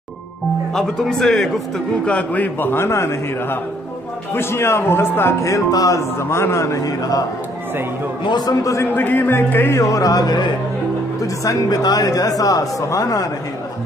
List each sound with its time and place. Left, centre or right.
0.7 s speech: centre
2.0 s a man's voice: centre; by 5.9 s left
6.1 s a man's voice: left
8.3 s a man's voice: left
8.9 s a man's voice: left
11.4 s speech: left